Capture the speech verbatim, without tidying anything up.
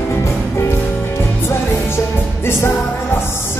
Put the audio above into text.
Felice di stare lassù.